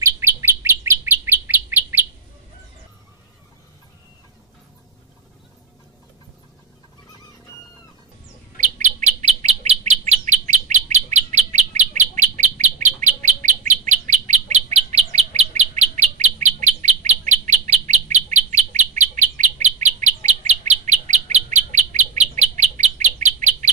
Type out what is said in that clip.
(no speech)